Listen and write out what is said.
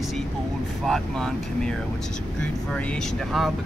Old Fat Man Chimera, which is a good variation to have.